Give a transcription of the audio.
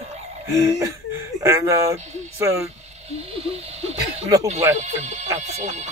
And so, no laughing, absolutely.